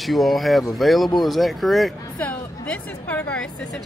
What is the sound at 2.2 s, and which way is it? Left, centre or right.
A woman's voice, centre.